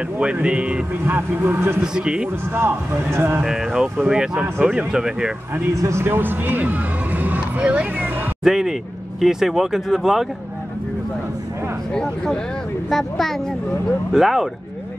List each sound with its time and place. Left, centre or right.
0.2 s speech: centre
1.0 s speech: right
2.0 s speech: centre
2.5 s speech: right
3.4 s speech: centre
5.8 s a man's voice: right
6.0 s speech: right
8.5 s speech: centre
11.9 s speech: centre
14.1 s speech: centre